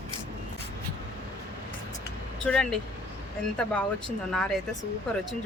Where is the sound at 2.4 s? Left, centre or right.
Centre.